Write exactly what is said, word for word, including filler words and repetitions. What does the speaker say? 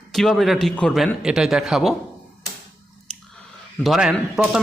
কিভাবে এটা ঠিক করবেন এটাই দেখাবো। ধরেন প্রথমে।